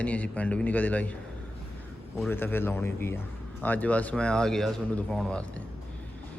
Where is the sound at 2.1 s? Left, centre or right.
Centre.